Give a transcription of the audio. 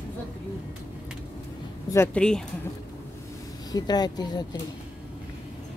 За 3. За 3. Хитрая ты, за 3.